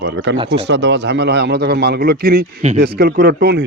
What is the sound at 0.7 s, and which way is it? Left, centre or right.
Speech, right.